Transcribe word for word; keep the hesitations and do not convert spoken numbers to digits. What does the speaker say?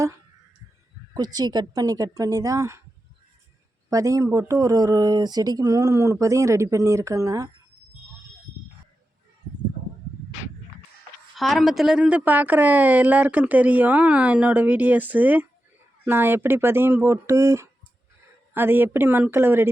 குச்சி கட் பண்ணி கட் பண்ணி தான் பதியம் போட்டு ஒரு ஒரு செடிக்கு மூணு மூணு பதியம் ரெடி பண்ணியிருக்கேங்க. ஆரம்பத்துலேருந்து பார்க்குற எல்லாருக்கும் தெரியும் என்னோடய வீடியோஸு, நான் எப்படி பதியம் போட்டு அதை எப்படி மண்கலவை ரெடி.